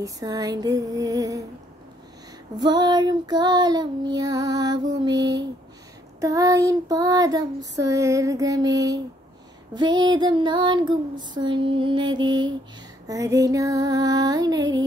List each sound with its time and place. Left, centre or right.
0.0 s child singing: centre
2.5 s child singing: centre
9.8 s female singing: centre
13.0 s child singing: centre